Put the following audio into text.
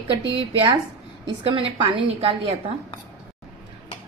कटी हुई प्याज, इसका मैंने पानी निकाल लिया था।